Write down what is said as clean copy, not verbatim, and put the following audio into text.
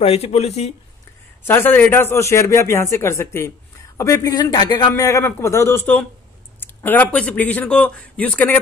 Privacy policy, साथ साथ rates और शेयर भी आप यहाँ से कर सकते हैं। अब एप्लीकेशन क्या क्या काम में आएगा मैं आपको बताऊँ दोस्तों। अगर आपको इस एप्लीकेशन को यूज करने का